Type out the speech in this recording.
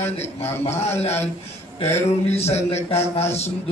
nagmamahalan, pero minsan nagkakasundo.